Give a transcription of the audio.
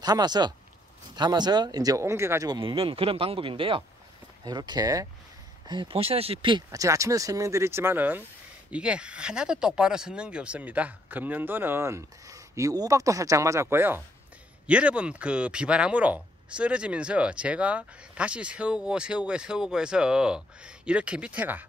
담아서 이제 옮겨 가지고 묶는 그런 방법인데요. 이렇게 보시다시피 제가 아침에 설명드렸지만은 이게 하나도 똑바로 섰는 게 없습니다. 금년도는 이 우박도 살짝 맞았고요. 여러 번 그 비바람으로 쓰러지면서 제가 다시 세우고 세우고 세우고 해서 이렇게 밑에가